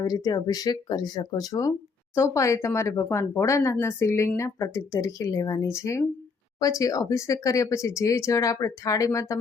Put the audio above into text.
આવી રીતે અભિષેક કરી શકો છો. સોપારી તમારે ભગવાન ભોળાનાથના શિવલિંગના પ્રતીક તરીકે લેવાની છે. પછી અભિષેક કર્યા પછી જે જળ આપણે થાળીમાં તમે